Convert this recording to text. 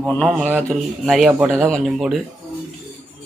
போடணும். மிளகாத்தூள் நிறையா போட்டால் தான் கொஞ்சம் போடு.